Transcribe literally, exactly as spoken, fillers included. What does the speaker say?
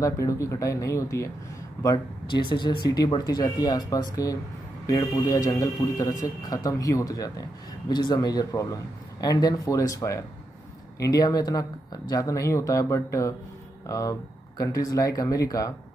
पेड़ों की कटाई नहीं होती है, बट जैसे जैसे सिटी बढ़ती जाती है, आसपास के पेड़ पौधे या जंगल पूरी तरह से ख़त्म ही होते जाते हैं, which is a major problem. And then forest fire. India में इतना ज़्यादा नहीं होता है, but countries like America.